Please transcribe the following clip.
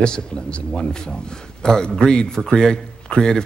Disciplines in one film. Greed for creative.